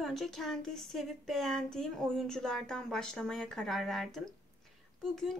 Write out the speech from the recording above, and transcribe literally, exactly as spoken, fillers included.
Önce kendi sevip beğendiğim oyunculardan başlamaya karar verdim. Bugün